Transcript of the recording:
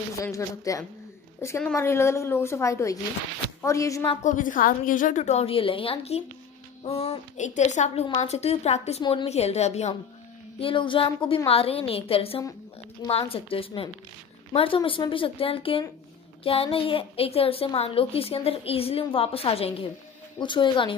Change कर सकते हैं। इसके अंदर हमारे अलग अलग लोगों से फाइट होएगी। और ये जो मैं आपको अभी दिखा रहा हूँ ये जो ट्यूटोरियल है, यानी कि एक तरह से आप लोग मान सकते हो प्रैक्टिस मोड में खेल रहे हैं अभी हम। ये लोग जो है हमको भी मार रहे हैं नहीं, एक तरह से हम मान सकते हो इसमें मर तो हम इसमें भी सकते हैं, लेकिन क्या है ना, ये एक तरह से मान लो कि इसके अंदर ईजिली हम वापस आ जाएंगे, कुछ होएगा नहीं।